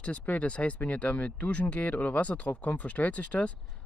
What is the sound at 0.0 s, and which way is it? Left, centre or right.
Speech, left.